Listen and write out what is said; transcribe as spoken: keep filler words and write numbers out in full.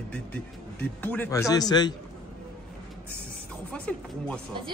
Des, des, des boulets de Vas-y, essaye. C'est trop facile pour moi, ça.